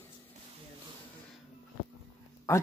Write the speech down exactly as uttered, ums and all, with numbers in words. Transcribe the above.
I